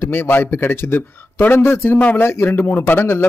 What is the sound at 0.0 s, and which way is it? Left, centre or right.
Speech, left.